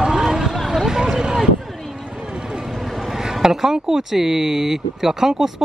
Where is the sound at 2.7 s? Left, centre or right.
Centre.